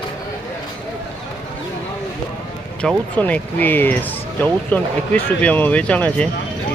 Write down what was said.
1421, 1421 રૂપિયામાં વેચાણા છે.